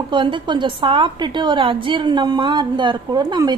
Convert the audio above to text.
நமக்கு வந்து கொஞ்சம் சாப்பிட்டுட்டு ஒரு அஜீரணமாக இருந்தால் கூட நம்ம.